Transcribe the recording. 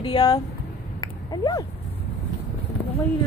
Idea. And yeah, later.